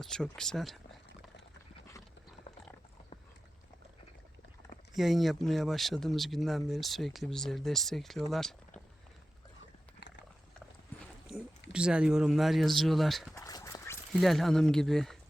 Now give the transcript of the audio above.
Çok güzel. Yayın yapmaya başladığımız günden beri sürekli bizleri destekliyorlar. Güzel yorumlar yazıyorlar. Hilal Hanım gibi.